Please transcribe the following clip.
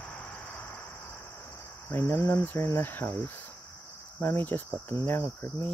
My NumNums are in the house. Mommy just put them down for me.